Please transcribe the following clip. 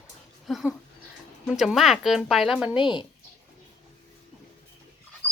มันจะมากเกินไปแล้วมันนี่